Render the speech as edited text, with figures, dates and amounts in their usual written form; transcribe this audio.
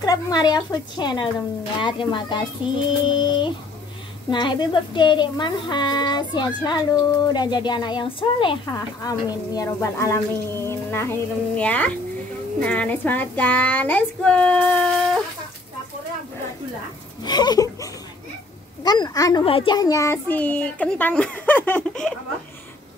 Subscribe Maria Food Channel teman ya. Terima kasih. Nah, happy birthday Dek Manha, sehat selalu dan jadi anak yang soleha. Amin ya robbal alamin. Nah, ini temen ya. Nah, nice banget kan? Let's go. Kan anu bacanya si kentang. Apa?